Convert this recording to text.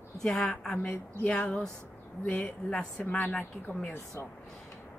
ya a mediados de la semana que comenzó.